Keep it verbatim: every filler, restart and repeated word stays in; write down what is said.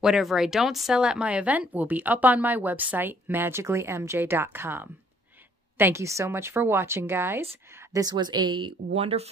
Whatever I don't sell at my event will be up on my website, magically m j dot com. Thank you so much for watching, guys. This was a wonderful